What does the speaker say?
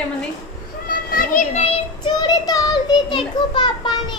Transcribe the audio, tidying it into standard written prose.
Money mama की नई चूड़ी तोड़ दी, देखो पापा ने।